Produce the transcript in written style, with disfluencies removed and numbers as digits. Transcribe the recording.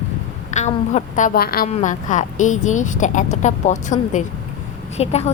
আম ভর্তা বা আম মাখা এই জিনিসটা এতটা পছন্দের, সেটা।